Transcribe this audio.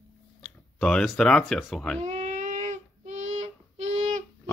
To jest racja, słuchaj.